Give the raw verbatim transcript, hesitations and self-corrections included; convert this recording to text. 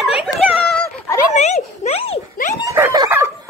देख लिया। अरे नहीं नहीं नहीं नहीं।